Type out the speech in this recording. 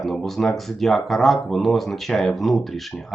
Бо знак зодіака Рак, воно означає внутрішнє.